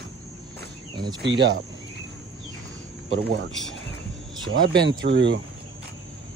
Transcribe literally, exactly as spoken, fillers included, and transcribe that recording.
And it's beat up, but it works. So I've been through